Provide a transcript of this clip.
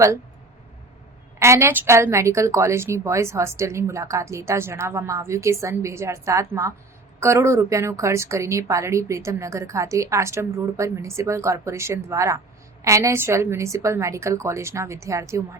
NHL medical કોલેજની boys હોસ્ટેલની મુલાકાત લેતા જણાવવામાં આવ્યું કે સન 2007માં કરોડો રૂપિયાનો ખર્ચ કરીને પાલડી પ્રીતમનગર ખાતે આશ્રમ રોડ પર મ્યુનિસિપલ કોર્પોરેશન દ્વારા NHL municipal medical કોલેજના વિદ્યાર્થીઓ માટે.